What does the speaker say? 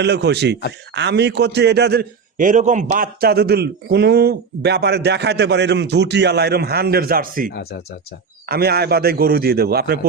খুশি। আমি করছি এটা যে এরকম বাচ্চা যদি কোনো ব্যাপারে দেখাইতে পারে, এরকম ঝুটিয়ালা, এরকম 100 জার্সি, আচ্ছা আচ্ছা আচ্ছা, আমি আয় বাদে গরু দিয়ে দেবো। আপনি।